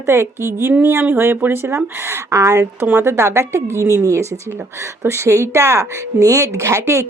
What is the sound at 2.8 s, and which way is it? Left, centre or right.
Speech, right.